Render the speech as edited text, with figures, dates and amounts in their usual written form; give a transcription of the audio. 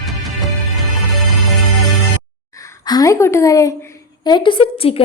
Hi കൂട്ടുകാരെ, A to Z GK.